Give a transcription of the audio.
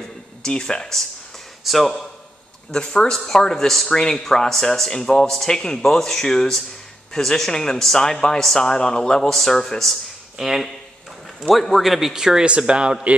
Defects. So the first part of this screening process involves taking both shoes, positioning them side by side on a level surface, and what we're going to be curious about